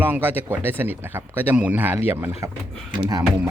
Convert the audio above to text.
ร่องก็จะกดได้สนิทนะครับ ก็จะหมุนหาเหลี่ยมมันนะครับ หมุนหามุมมัน